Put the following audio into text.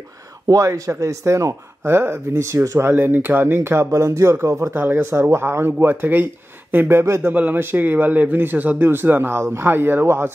Waa ay shaqaysteenoo Vinicius waxaa le ninka Ballon d'Or-ka oo fartaha laga saaro, waxaa cunug waa tegay. Mbappe dambe lama sheegay baa le Vinicius haddii uu sidaan ahaado, maxaa yeelay waxaa.